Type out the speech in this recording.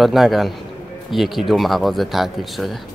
نگن یکی دو مغازه تعطیل شده.